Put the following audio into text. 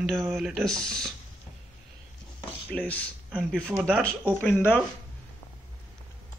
And let us place, and before that open the